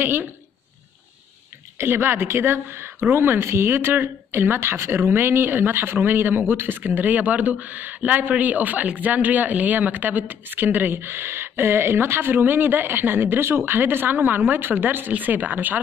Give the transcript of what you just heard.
اللي بعد كده Roman Theatre، المتحف الروماني. المتحف الروماني ده موجود في اسكندرية برضو. Library of Alexandria اللي هي مكتبة اسكندرية. المتحف الروماني ده إحنا هندرس عنه معلومات في الدرس السابع، أنا مش عارفه.